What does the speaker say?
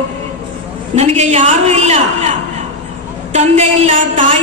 ನನಗೆ ಯಾರೂ ಇಲ್ಲ, ತಂದೆ ಇಲ್ಲ, ತಾಯಿ.